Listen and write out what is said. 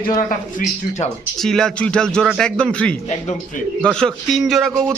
জোড়াটা ফ্রি, চুইঠাল। চিলা চুইঠাল জোড়াটা একদম ফ্রি। একদম ফ্রি। দর্শক, তিন জোড়া কবুতর।